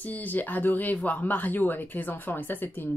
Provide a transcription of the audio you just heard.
J'ai adoré voir Mario avec les enfants et ça c'était une